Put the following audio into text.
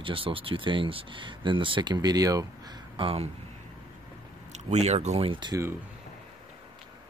Just those two things. Then the second video, we are going to.